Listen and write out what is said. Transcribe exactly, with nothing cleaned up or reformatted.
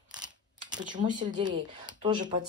Почему сельдерей? Тоже по